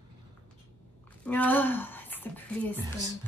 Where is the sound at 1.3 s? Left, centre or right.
Centre.